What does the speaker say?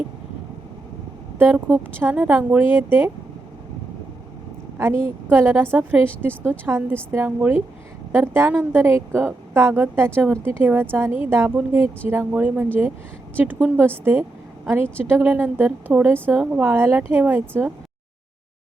तर खूप छान रांगोळी येते आणि कलर असा फ्रेश दिसतो, छान दिसते रांगोळी. तर त्यानंतर एक कागद त्याच्यावरती ठेवायचा आणि दाबून घ्यायची रांगोळी, म्हणजे चिटकून बसते. आणि चिटकल्यानंतर थोडंसं वाळायला ठेवायचं.